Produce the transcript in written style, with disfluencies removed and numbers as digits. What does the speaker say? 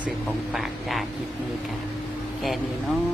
ซื้อของฝากจ้าคลิปนี้ค่ะ แค่นี้เนาะ